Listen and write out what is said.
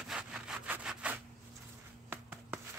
(no speech)